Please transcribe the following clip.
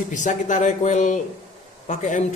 Bisa kita recoil pakai M2.